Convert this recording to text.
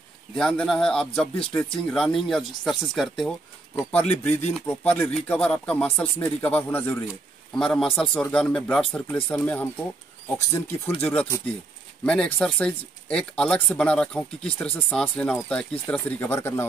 ध्यान देना है, आप जब भी स्ट्रेचिंग, रनिंग या एक्सरसाइज करते हो, properly breathing, properly recover, आपका मसल्स में रिकवर होना जरूरी है। हमारा मसल्स ऑर्गन में, ब्लड सर्कुलेशन में हमको ऑक्सीजन की फुल ज़रूरत होती है। मैंने एक्सरसाइज एक अलग से बना रखा हूँ कि किस तरह से सांस लेना होता है, किस तरह से रिकवर करना।